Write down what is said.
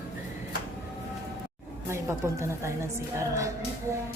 Ngayon, papunta na tayo ng CR.